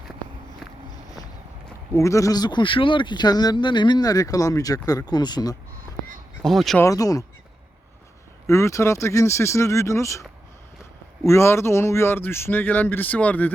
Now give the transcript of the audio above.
O kadar hızlı koşuyorlar ki kendilerinden eminler yakalanmayacakları konusunda. Aha, çağırdı onu. Öbür taraftakinin sesini duydunuz. Uyardı onu, uyardı. Üstüne gelen birisi var dedi.